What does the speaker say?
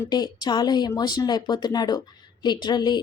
అంటే చాలా ఎమోషనల్ అయిపోతున్నాడు. లిటరల్లీ.